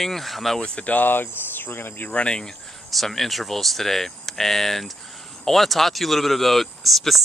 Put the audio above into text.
I'm out with the dogs. We're going to be running some intervals today, and I want to talk to you a little bit about